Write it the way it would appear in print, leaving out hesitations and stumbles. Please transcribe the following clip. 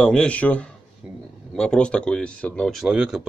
У меня еще вопрос такой есть одного человека.